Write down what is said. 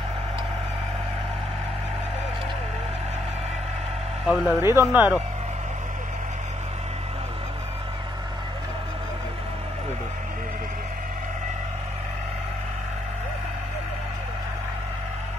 अब लग रही दोनों एरो।